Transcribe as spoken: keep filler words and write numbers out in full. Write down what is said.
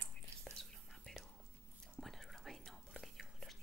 Bueno, esto es broma, pero bueno, es broma y no, porque yo los